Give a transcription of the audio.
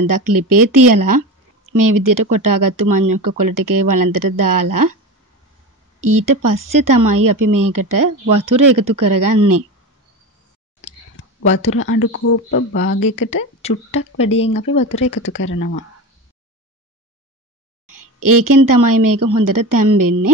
වළඳක් ලිපේ තියලා මේ විදිහට කොටාගත්තු මඤ්ඤොක්ක කොළ ටික ඒ වළඳට දාලා ඊට පස්සේ තමයි අපි මේකට වතුර එකතු කරගන්නේ. වතුර අඬු කෝප්ප භාගයකට චුට්ටක් වැඩියෙන් අපි වතුර එකතු කරනවා. ඒකෙන් තමයි මේක හොඳට තැම්බෙන්නේ.